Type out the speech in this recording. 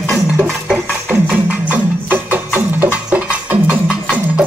(no speech)